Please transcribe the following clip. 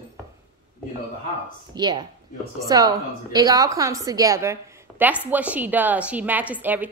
You know, the house. Yeah. You know, so it all comes together. That's what she does. She matches everything.